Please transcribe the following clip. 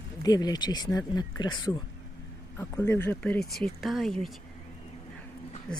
Дивлячись на красу. А коли вже перецвітають,